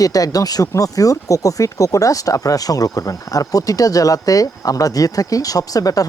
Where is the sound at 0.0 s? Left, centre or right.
Left.